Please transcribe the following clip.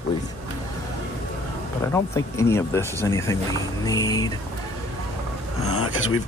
Week. But I don't think any of this is anything we need, because we've